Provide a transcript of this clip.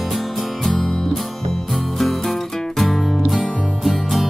(no speech)